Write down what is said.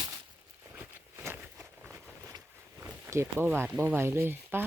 เก็บบ่หวาดบ่ไหวเลยป้า